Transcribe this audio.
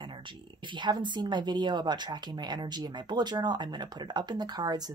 energy. If you haven't seen my video about tracking my energy in my bullet journal, I'm going to put it up in the card so